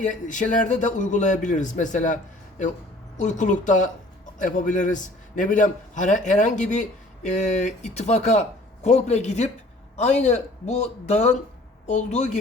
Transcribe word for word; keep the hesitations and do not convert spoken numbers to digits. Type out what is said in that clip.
Şeylerde de uygulayabiliriz. Mesela e, uykulukta yapabiliriz. Ne bileyim herhangi bir e, ittifaka komple gidip aynı bu dağın olduğu gibi.